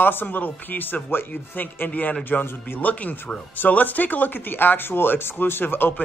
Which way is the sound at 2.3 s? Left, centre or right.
Left.